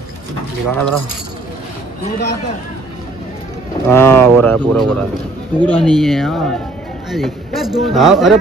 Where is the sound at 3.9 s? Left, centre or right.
Centre.